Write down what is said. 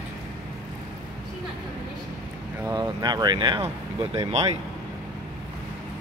She's not coming, is she? Not right now, but they might.